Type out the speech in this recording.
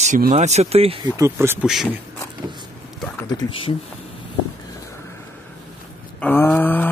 17-й і тут приспущені. Так, а де ключі?